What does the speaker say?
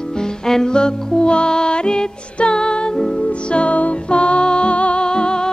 And look what it's done so far.